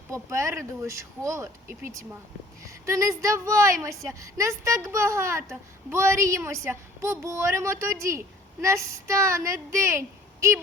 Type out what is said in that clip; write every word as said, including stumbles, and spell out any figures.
Попереду лиш холод і пітьма. Та не здаваймося, нас так багато, борімося, поборемо тоді. Настане день, і